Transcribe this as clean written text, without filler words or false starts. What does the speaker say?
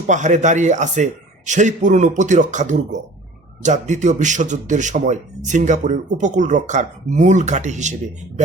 পাহাড়ে দাঁড়িয়ে আছে সেই পুরনো প্রতিরক্ষা দুর্গ, যা দ্বিতীয় বিশ্বযুদ্ধের সময় সিঙ্গাপুরের উপকূল রক্ষার মূল ঘাঁটি হিসেবে।